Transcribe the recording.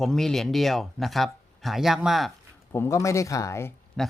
ผมมีเหรียญเดียวนะครับ หายากมาก ผมก็ไม่ได้ขายนะ